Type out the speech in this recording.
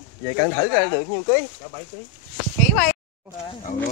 Về cân thử coi được nhiêu ký? Cỡ 7 ký. Nghỉ bay.